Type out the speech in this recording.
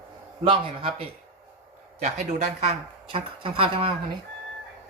ร่องเห็นไหมครับนี่ อยากให้ดูด้านข้างช่างภาพช่างภาพทางนี้